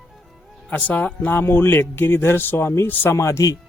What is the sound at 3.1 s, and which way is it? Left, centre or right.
Speech, left.